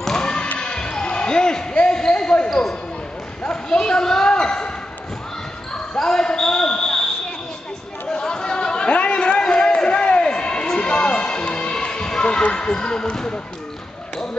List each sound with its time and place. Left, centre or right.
0.0 s basketball bounce: centre
3.6 s basketball bounce: centre
6.0 s basketball bounce: centre
8.1 s chatter: centre
9.4 s a sound: centre
12.5 s speech: left